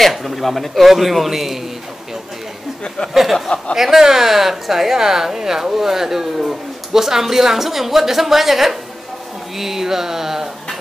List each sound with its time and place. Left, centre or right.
0.0 s a man's voice: centre
3.2 s a woman's voice: centre